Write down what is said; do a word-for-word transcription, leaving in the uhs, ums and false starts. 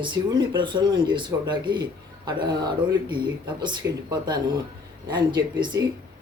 శివుణ్ణి ప్రసన్నం చేసుకోవడానికి అడ అడవులకి తపస్సుకి వెళ్ళిపోతాను అని చెప్పేసి.